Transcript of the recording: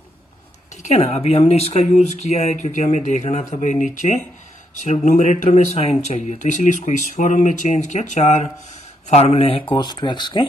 ठीक है ना। अभी हमने इसका यूज किया है क्योंकि हमें देखना था भाई नीचे सिर्फ न्यूमरेटर में साइन चाहिए, तो इसलिए इसको इस फॉर्म में चेंज किया। चार फार्मूले हैं cos 2x के।